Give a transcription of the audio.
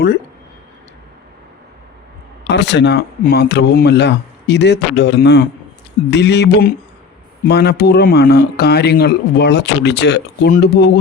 അർച്ചന. മാത്രവുമല്ല, ഇതേ തുടർന്ന് ദിലീപും മനഃപൂർവ്വമാണ് കാര്യങ്ങൾ വളച്ചൊടിച്ച് കൊണ്ടുപോകുന്നത്.